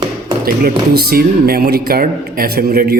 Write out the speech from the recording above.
এগুলো 2 SIM, memory card, FM radio.